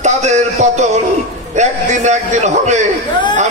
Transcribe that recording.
তাদের পতন একদিন একদিন হবে।